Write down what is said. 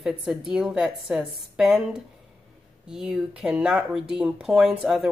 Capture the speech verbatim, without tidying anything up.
If it's a deal that says spend, you cannot redeem points. Otherwise,